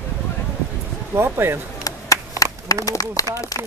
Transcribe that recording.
Хлопаємо. Моєму був старший.